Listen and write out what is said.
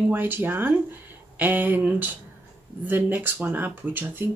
Weight yarn, and the next one up, which I think